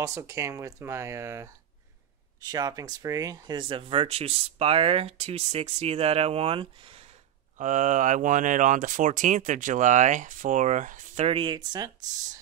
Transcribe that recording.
Also came with my shopping spree. Is the Virtuspire 260 that I won. I won it on the 14th of July for 38 cents.